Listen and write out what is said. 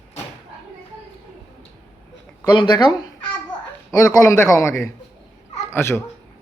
কলম দেখাও, ওই কলম দেখাও আমাকে, আসো।